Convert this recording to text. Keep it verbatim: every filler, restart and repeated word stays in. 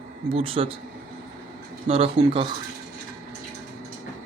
Budżet na rachunkach.